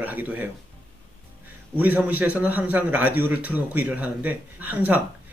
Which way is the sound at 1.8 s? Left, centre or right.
Centre.